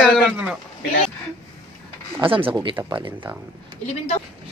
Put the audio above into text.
Asam sa ko kita palin taon. 11,000.